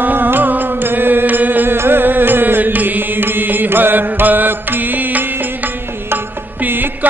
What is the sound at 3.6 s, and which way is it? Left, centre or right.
Mantra, right.